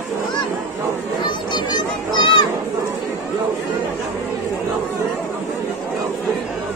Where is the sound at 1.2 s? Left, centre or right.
Left.